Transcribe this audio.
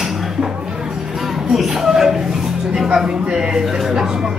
Je n'ai pas vu tes flashs.